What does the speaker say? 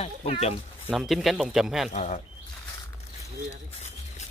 Bông chùm. 59 cánh bông chùm hả anh? Ờ.